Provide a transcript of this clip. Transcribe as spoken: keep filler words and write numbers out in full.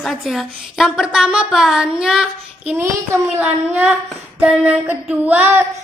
Aja. Yang pertama bahannya ini cemilannya, dan yang kedua.